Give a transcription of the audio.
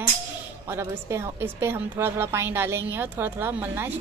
और अब इस पे हम थोड़ा थोड़ा पानी डालेंगे और थोड़ा थोड़ा मलना।